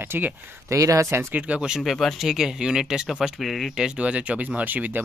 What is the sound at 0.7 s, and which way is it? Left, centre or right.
Speech, right.